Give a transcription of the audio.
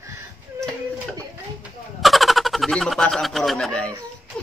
So dili mapasa ang corona, guys.